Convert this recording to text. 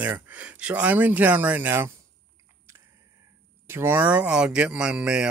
There. So I'm in town right now. Tomorrow I'll get my mail.